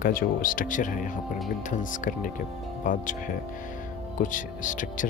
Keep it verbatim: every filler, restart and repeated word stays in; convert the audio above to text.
का जो स्ट्रक्चर है यहाँ पर विध्वंस करने के बाद जो है कुछ स्ट्रक्चर।